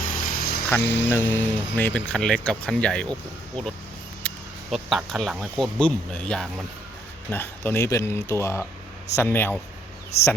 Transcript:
คันหนึ่งนี่เป็นคันเล็กกับคันใหญ่ โอ้โหรถตักคันหลังเลยโคตรบึ้มเลยยางมัน นะตัวนี้เป็นตัวซันแนล